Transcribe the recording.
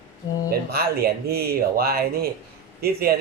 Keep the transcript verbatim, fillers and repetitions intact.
อืม เป็นพระเหรียญที่แบบว่าไอ้นี่ที่เซียน